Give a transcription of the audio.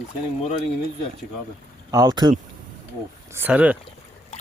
Senin moralini ne düzeltecek abi? Altın. Of. Sarı.